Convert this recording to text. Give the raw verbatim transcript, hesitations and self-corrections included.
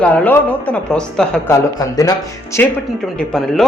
నూతన ప్రోత్సాహకాలు అందిన చేపట్టినటువంటి పనుల్లో.